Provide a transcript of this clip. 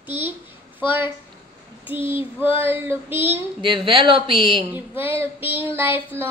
T for developing. Developing. Developing lifelong.